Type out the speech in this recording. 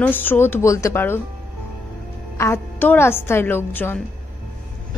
স্রোত বলতে পারো, এত রাস্তায় লোকজন।